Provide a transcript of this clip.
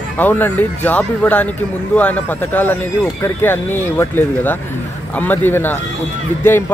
అవునండి, జాబ్ ఇవ్వడానికి ముందు ఆయన పథకాలు అనేది ఒక్కరికే అన్నీ ఇవ్వట్లేదు కదా. అమ్మ దీవెన, విద్య.